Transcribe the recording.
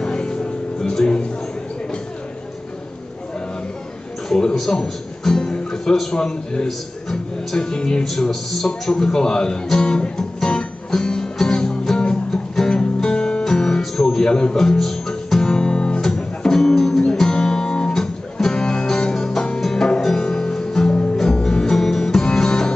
I'm going to do four little songs. The first one is taking you to a subtropical island. It's called Yellow Boat.